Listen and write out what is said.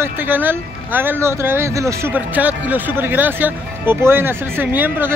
Este canal, háganlo a través de los super chat y los super gracias, o pueden hacerse miembros de